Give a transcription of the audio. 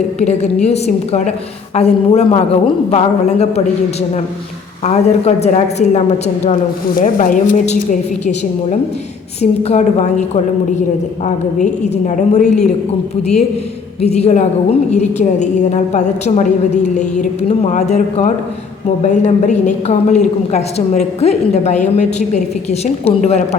பிறகு new sim card அதன் மூலமாகவும் வழங்கப்படுகின்றன. ஆதார் கார்டு ஜெராக்ஸ் இல்லாமல் சென்றாலும் கூட பயோமெட்ரிக் வெரிஃபிகேஷன் மூலம் சிம் கார்டு வாங்கி கொள்ள முடிகிறது. ஆகவே இது நடைமுறையில் இருக்கும் புதிய விதிகளாகவும் இருக்கிறது. இதனால் பதற்றம் அடைவது இல்லை. இருப்பினும் ஆதார் card mobile number இணைக்காமல் இருக்கும் கஸ்டமருக்கு இந்த பயோமெட்ரிக் வெரிஃபிகேஷன் கொண்டு வர.